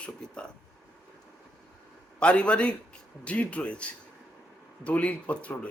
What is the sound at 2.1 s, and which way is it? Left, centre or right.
A man's voice, centre.